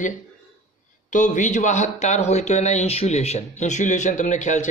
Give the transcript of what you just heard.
તો વીજવાહક તાર હોય તો એના ઇન્સ્યુલેશન તમને ખ્યાલ છે.